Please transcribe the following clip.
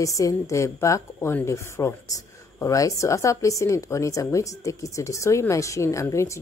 Placing the back on the front. Alright, so after placing it on it, I'm going to take it to the sewing machine. I'm going to